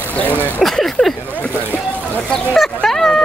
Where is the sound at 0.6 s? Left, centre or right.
Centre.